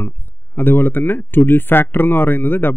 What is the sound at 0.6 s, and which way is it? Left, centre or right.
Speech, left.